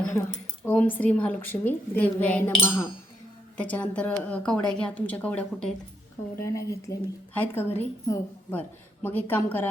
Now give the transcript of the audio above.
ओम श्री महालक्ष्मी देव्याय नमः. त्याच्यानंतर कवड्या घ्या. तुमच्या कवड्या कुठे आहेत? कवड्या नाही घेतल्या मी. आहेत का घरी? हो. बरं, मग एक काम करा.